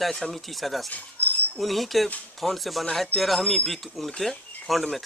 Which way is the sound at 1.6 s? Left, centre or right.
Centre.